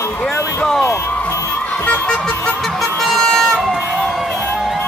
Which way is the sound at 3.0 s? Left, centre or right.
Centre.